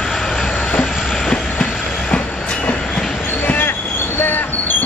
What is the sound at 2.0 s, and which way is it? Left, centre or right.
Train, left.